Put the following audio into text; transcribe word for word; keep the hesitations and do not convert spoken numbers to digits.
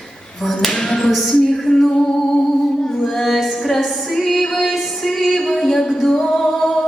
Вона посміхнулась красива й сива, як.